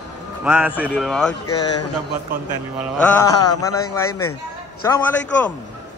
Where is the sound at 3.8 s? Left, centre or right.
Left.